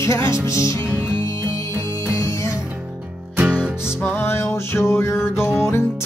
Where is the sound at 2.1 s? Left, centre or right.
Left.